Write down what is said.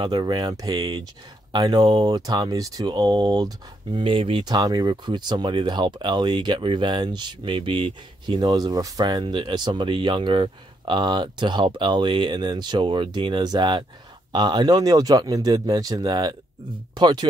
Another rampage. I know Tommy's too old. Maybe Tommy recruits somebody to help Ellie get revenge. Maybe he knows of a friend, somebody younger, to help Ellie, and then show where Dina's at. I know Neil Druckmann did mention that part 2.